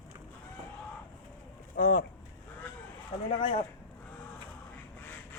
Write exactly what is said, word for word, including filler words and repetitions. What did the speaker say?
Oh. Halina kayo.